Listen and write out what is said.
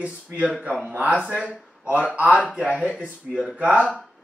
Sphere का मास है और आर क्या है? स्फीयर का।